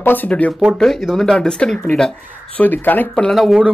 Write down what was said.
கெப்பாசிட்டியை போட்டு இது வந்து நான் டிஸ்கனெக்ட் பண்ணிட்டேன். ஸோ இது கனெக்ட் பண்ணலன்னா ஓடும்.